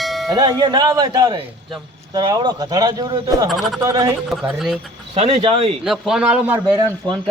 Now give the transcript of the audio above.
અરે અહીંયા ના આવે તારે. તારે આવડો કથાડા જેવડો તો સમજતો નહીં. ઘરની. શની ચાવી? ને ફોન આલો, માર બૈરાને ફોન.